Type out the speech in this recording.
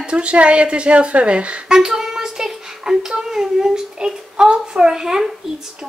Toen zei je, het is heel ver weg. En toen moest ik ook voor hem iets doen.